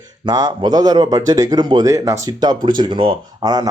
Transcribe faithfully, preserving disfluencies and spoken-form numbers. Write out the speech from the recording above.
நான் முதல் தடவை பட்ஜெட் எகிரும் போதே நான் ஸ்ட்ரிக்டாக பிடிச்சிருக்கணும். ஆனால்.